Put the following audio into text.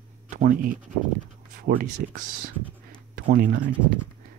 28, 46, 29.